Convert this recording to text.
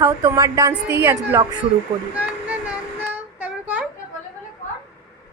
তোমার ডান্স দিয়েই আজ ব্লগ শুরু করি। না না না না, তারপর কর।